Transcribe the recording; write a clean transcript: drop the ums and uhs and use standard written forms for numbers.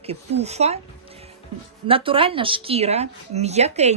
Пуфа, натуральна шкіра, м'якенька.